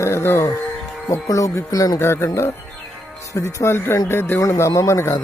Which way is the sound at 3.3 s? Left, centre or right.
Left.